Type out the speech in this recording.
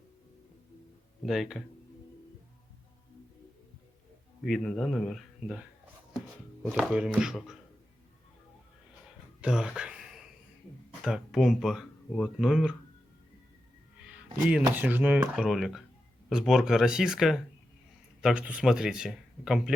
Дай-ка. Видно, да, номер? Да. Вот такой ремешок. Так, помпа, вот номер. И натяжной ролик. Сборка российская. Так что смотрите. Комплект.